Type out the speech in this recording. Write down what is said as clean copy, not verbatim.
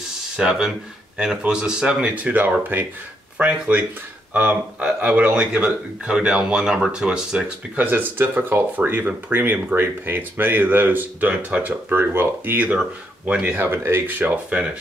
7. And if it was a $72 paint, frankly, I would only give it go down one number to a 6 because it's difficult for even premium grade paints. Many of those don't touch up very well either when you have an eggshell finish.